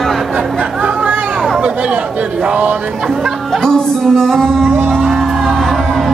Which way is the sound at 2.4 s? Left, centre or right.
Right.